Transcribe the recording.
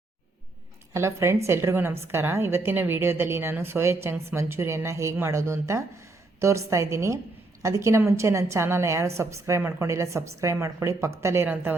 Hello friends, ಎಲ್ರಿಗೂ ನಮಸ್ಕಾರ. ಇವತ್ತಿನ ವಿಡಿಯೋದಲ್ಲಿ ನಾನು ಸೋಯಾ ಚಂಕ್ಸ್ ಮಂಚೂರಿಯನ್ನ ಹೇಗೆ ಮಾಡೋದು ಅಂತ ತೋರಿಸ್ತಾ ಇದ್ದೀನಿ. ಅದಕ್ಕಿಂತ ಮುಂಚೆ ನನ್ನ ಚಾನಲ್ ಯಾರು ಸಬ್ಸ್ಕ್ರೈಬ್ ಮಾಡ್ಕೊಂಡಿಲ್ಲ, ಸಬ್ಸ್ಕ್ರೈಬ್ ಮಾಡ್ಕೊಳ್ಳಿ. ಪಕ್ಕದಲ್ಲಿರೋಂಥ.